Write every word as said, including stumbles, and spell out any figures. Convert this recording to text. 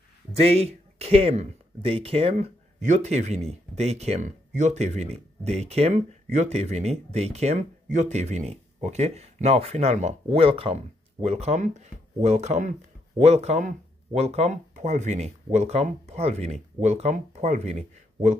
They came. They came. Yo te vini. They came. Yo te vini. They came. Yo te vini. They came. Yo te vini. Ok? Now, finalman, welcome. Welcome. Welcome. Welcome. Welcome. Pral vini. Welcome. Pral vini. Welcome. Pral vini. Welcome.